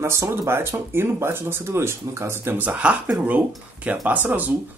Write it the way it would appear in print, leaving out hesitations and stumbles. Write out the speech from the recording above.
Na Sombra do Batman e no Batman 62. No caso, temos a Harper Row, que é a Pássaro Azul,